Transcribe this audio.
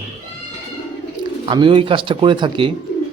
আমিও এই কাজটা করে থাকি।